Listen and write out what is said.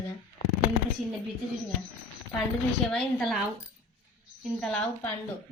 ఎంత చిన్న పిచ్చ చూడుగా పండు చూసావా, ఇంత లావు, ఇంత లావు పండు.